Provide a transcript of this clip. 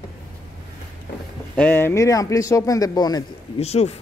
Miriam, please open the bonnet. Yusuf.